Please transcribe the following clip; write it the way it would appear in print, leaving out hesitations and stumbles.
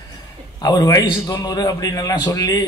அவர் வயசு 90 அப்படின்னு எல்லாம் சொல்லி.